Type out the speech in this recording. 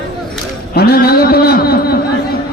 అన్న నాగప్పన.